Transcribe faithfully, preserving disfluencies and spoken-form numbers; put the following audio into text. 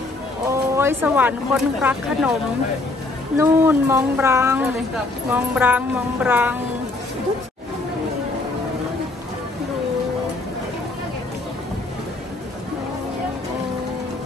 โอ้ยสวรรค์คนรักขนม นู่นมองบรัง มองบรัง มองบรัง ดู